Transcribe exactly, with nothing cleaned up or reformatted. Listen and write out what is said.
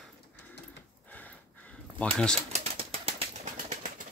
Bakınız.